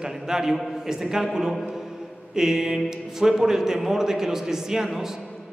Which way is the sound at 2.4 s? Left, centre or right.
Centre.